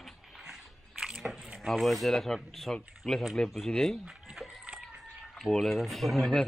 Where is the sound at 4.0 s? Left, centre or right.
Centre.